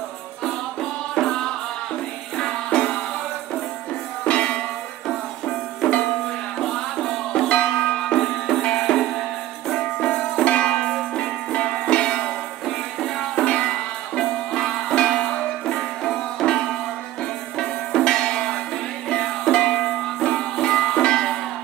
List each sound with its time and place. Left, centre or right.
0.4 s music: centre
4.2 s music: centre
7.4 s music: centre